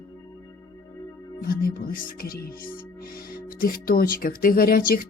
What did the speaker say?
Вони були скрізь, в тих точках, в тих гарячих.